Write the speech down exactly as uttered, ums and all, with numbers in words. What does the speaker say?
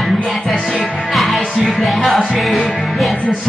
優しい愛してほしい優しい。